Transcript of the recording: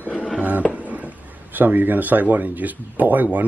Some of you are going to say, why don't you just buy one?